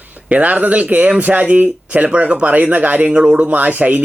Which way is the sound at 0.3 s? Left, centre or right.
Right.